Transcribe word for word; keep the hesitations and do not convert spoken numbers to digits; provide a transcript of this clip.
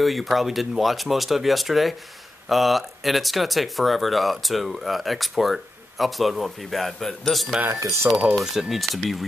You probably didn't watch most of yesterday, uh, and it's gonna take forever to, to uh, export. Upload won't be bad, but this Mac is so hosed it needs to be re.